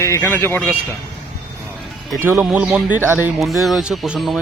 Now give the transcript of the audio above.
এখানে যে বটগাছটা, এটি হলো মূল মন্দির, আর এই মন্দিরে রয়েছে প্রসন্নময়ী।